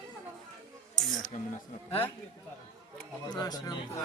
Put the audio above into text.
হ্যাঁ।